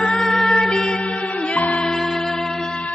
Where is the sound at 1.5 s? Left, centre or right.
Left.